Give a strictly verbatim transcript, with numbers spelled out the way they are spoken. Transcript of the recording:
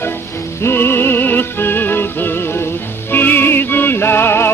結ぶ絆。